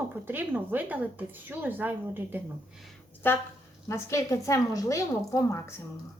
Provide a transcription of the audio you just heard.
Потрібно видалити всю зайву рідину. Так, наскільки це можливо, по максимуму.